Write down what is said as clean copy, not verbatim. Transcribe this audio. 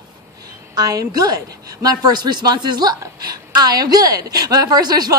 I am good. My first response is love. I am good. My first response.